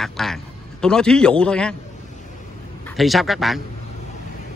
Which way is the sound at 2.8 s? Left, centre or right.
Centre.